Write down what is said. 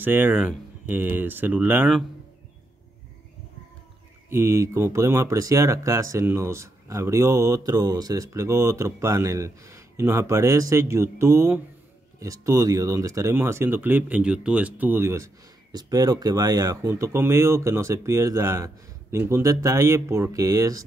Ser celular. Y como podemos apreciar, acá se nos abrió otro, se desplegó otro panel y nos aparece YouTube Studio, donde estaremos haciendo clip en YouTube Studios. Espero que vaya junto conmigo, que no se pierda ningún detalle, porque es